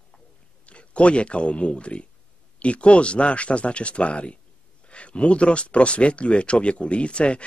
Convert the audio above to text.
Ko je kao mudri? I ko zna šta znače stvari? Mudrost prosvjetljuje čovjeku lice,